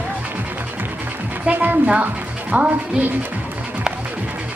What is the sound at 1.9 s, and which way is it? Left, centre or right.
Speech, right.